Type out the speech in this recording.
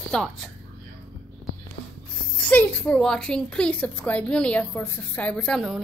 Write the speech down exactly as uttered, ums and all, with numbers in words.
Thoughts. Thanks for watching. Please subscribe. We only have four subscribers. I'm the only.